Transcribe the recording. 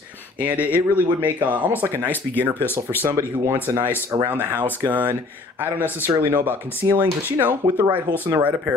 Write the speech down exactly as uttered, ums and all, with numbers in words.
And it really would make uh, almost like a nice beginner pistol for somebody who wants a nice around the house gun. I don't necessarily know about concealing, but you know, with the right holster and the right apparel.